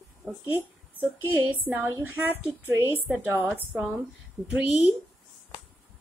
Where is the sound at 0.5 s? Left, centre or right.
Right.